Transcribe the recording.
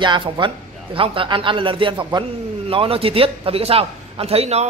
Gia phỏng vấn. Không, anh là lần đầu tiên phỏng vấn nó chi tiết, tại vì cái sao anh thấy nó.